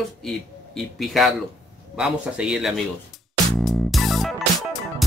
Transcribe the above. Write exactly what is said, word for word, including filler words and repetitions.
Y, y pijarlo. Vamos a seguirle, amigos.